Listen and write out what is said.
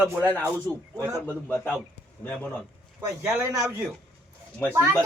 બોલાવીને આવું છું, કોઈ પણ બધું બતાવું મહેમાનો. પૈસા લઈને આવજો. મશીન.